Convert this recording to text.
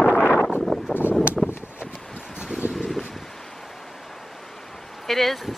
It is